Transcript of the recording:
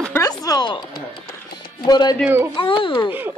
Crystal! What'd I do? Ooh.